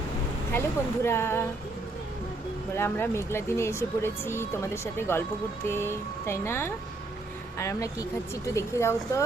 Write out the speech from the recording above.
Hello বন্ধুরা, বলে আমরা মেঘলা দিনে এসে পড়েছি তোমাদের সাথে গল্প করতে, তাই না? আর আমরা কি খাচ্ছি একটু দেখিয়ে দাও তো।